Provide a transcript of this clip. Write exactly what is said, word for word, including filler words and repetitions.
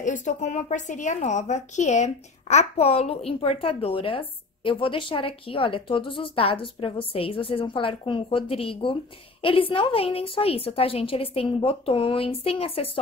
Eu estou com uma parceria nova, que é Apolo Importadoras. Eu vou deixar aqui, olha, todos os dados pra vocês. Vocês vão falar com o Rodrigo. Eles não vendem só isso, tá, gente? Eles têm botões, têm acessórios.